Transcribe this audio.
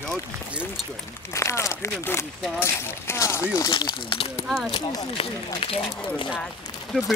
条子咸水，这边都是沙子，没有这个水泥。啊，是是是，以前只有沙子。这边。